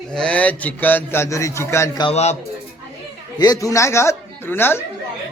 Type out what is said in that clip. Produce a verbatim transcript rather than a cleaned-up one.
ए chicken tandoori, chicken कबाब. हे तू नाही खात रुणाल?